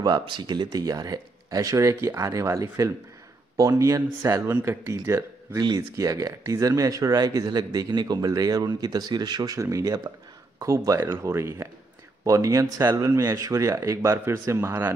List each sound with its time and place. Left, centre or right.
0.0 s speech: right
4.5 s speech: right